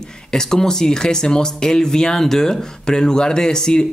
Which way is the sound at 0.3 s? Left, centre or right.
Centre.